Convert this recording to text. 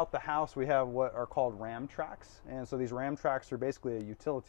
Out the house, we have what are called Ram tracks. And so these Ram tracks are basically a utility.